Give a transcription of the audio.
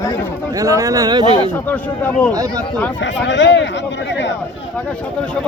1700 double. টাকা 1700।